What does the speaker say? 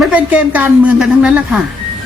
มันเป็นเกมการเมืองกันทั้งนั้นแหละค่ะ